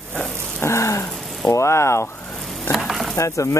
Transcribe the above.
Wow. That's amazing.